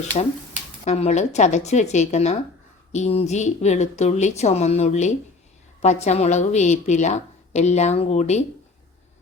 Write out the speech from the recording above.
ശേഷം നമ്മൾ ചതച്ച് വെച്ചേക്കുന്ന ഇഞ്ചി, വെളുത്തുള്ളി, ചുമന്നുള്ളി, പച്ചമുളക്, വേപ്പില എല്ലാം കൂടി.